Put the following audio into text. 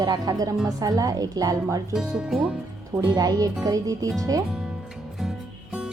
આખા ગરમ મસાલા, એક લાલ મરચું સૂકું, થોડી રાઈ એડ કરી દીધી છે.